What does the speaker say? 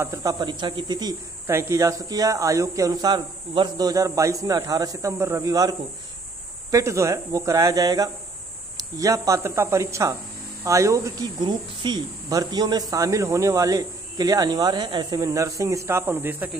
पात्रता परीक्षा की तिथि तय की जा चुकी है। आयोग के अनुसार वर्ष 2022 में 18 सितंबर रविवार को पेट जो है वो कराया जाएगा। यह पात्रता परीक्षा आयोग की ग्रुप सी भर्तियों में शामिल होने वाले के लिए अनिवार्य है। ऐसे में नर्सिंग स्टाफ अनुदेशक,